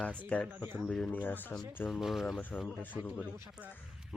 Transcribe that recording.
আজকে এক নতুন ভিডিও নিয়ে আসলাম। চলুন বন্ধুরা, আমরা সবাই মিলে শুরু করি।